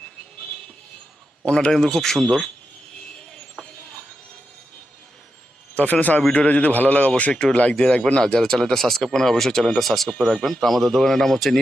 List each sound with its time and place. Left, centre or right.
1.5 s speech: centre
5.7 s a man's voice: left; by 11.6 s centre